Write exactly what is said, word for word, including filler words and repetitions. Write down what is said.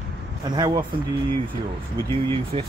And how often do you use yours? Would you use this?